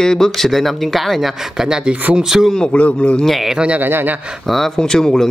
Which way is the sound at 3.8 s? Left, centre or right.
Right.